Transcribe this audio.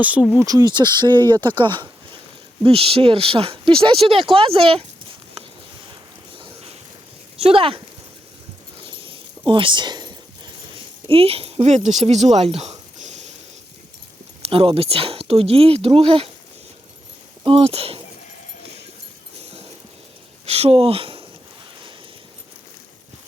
Слобучується шия така більш ширша. Пішли сюди, кози. Сюди. Ось. І видно, що візуально робиться. Тоді друге, от, що.